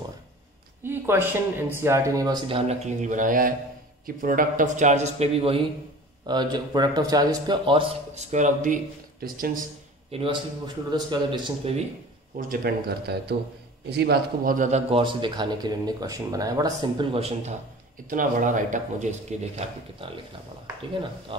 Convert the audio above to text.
ये question NCERT ने बस ध्यान रखने के लिए बनाया है कि product of charges पे भी वही, product of charges पे और square of the distance inversely proportional to the square of distance पे भी फोर्स डिपेंड करता है। तो इसी बात को बहुत ज़्यादा गौर से दिखाने के लिए हमने क्वेश्चन बनाया। बड़ा सिंपल क्वेश्चन था, इतना बड़ा राइटअप मुझे इसके देखे आपको कितना लिखना पड़ा, ठीक है ना। तो।